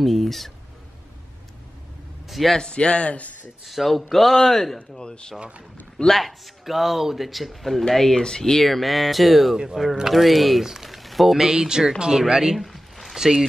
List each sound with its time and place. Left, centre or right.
0.0 s speech: centre
2.2 s a sound: centre
2.7 s speech: left
3.6 s speech: centre
4.7 s speech: left
6.0 s speech: centre
7.9 s speech: centre
8.6 s speech: centre
10.6 s speech: centre
10.9 s a sound: centre
11.3 s speech: centre
12.5 s a sound: centre
13.1 s speech: centre